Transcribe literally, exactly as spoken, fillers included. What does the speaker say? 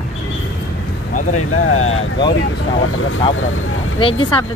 மதுரையில் கௌரி கிருஷ்ணா ஹோட்டலில் சாப்பிட வந்திருக்கோம். வெஜ் சாப்பிட்டு.